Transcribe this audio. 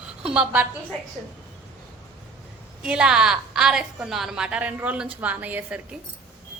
మా బట్టల సెక్షన్ ఇలా ఆరేసుకున్నాం అనమాట. 2 రోజుల నుంచి వాన అయ్యేసరికి.